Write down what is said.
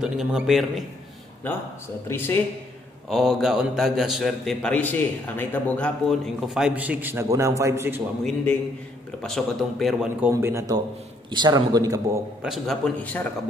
Nga mga pair ni, no? So 13 o gauntag swerte Parisi ang nahitabo hapon ingko 5-6, naguna ang 5-6, wa mo ending, pero pasok atong pair 1 combi na to. Isa ra mo ni kabuok. Para sa gahapon isa ra ka.